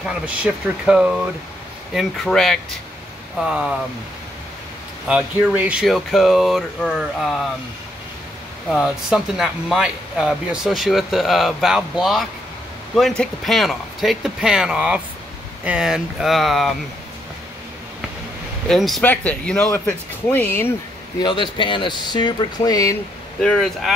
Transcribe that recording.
Kind of a shifter code, incorrect gear ratio code, or something that might be associated with the valve block, go ahead and take the pan off. Take the pan off and inspect it. You know, if it's clean, you know, this pan is super clean. There is